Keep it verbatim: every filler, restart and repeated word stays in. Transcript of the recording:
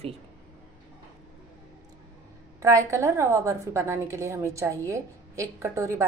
Try colour रवा बर्फ़ी बनाने के लिए हमें चाहिए एक कटोरी।